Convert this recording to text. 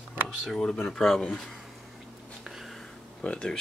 Or else there would have been a problem. But there's